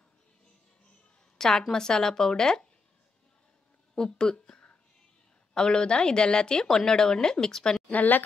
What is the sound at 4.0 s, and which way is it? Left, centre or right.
Speech, centre.